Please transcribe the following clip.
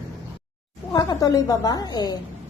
Mukha ka tuloy babae.